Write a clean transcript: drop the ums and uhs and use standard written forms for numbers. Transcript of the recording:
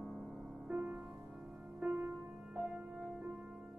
(no speech)